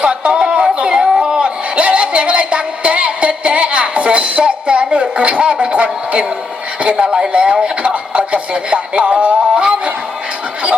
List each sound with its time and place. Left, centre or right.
0.0 s music: right
1.1 s a sound: right
7.0 s speech: right